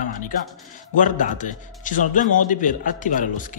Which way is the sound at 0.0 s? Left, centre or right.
Left.